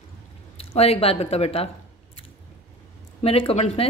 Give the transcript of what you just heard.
और एक बात बता बेटा, मेरे कमेंट्स में।